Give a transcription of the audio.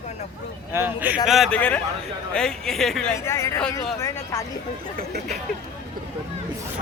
হ্যাঁ, দেখে নে। এই।